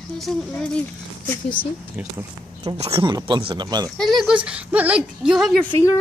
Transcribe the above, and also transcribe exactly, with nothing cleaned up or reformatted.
Isn't really like you see. ¿Por qué me lo pones en la mano? And it goes, but like you have your finger.